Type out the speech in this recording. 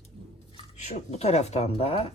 Şu bu taraftan da.